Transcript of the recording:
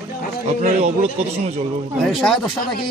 আপনার এই অবরোধ কত সময় চলবে? এই 10:30 থেকে।